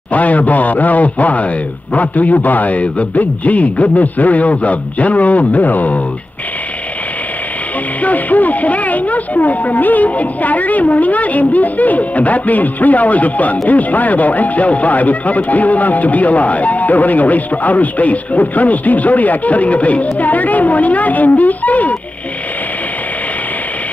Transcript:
Fireball L5, brought to you by the Big G Goodness Cereals of General Mills. No school today, no school for me. It's Saturday morning on NBC. And that means 3 hours of fun. Here's Fireball XL5 with puppets real enough to be alive. They're running a race for outer space with Colonel Steve Zodiac setting the pace. Saturday morning on NBC.